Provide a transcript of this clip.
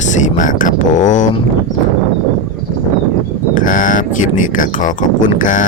สีมาครับผม ครับคลิปนี้ก็ขอขอบคุณครั